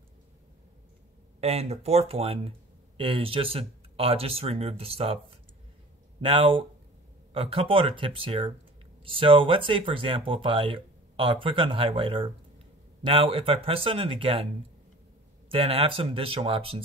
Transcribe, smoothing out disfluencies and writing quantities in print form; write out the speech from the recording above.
And the fourth one is just to remove the stuff. Now, a couple other tips here. So let's say, for example, if I click on the highlighter. Now, if I press on it again, then I have some additional options.